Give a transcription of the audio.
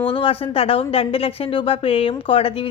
3 വർഷം തടവും 2 ലക്ഷം രൂപ പിഴയും കോടതി.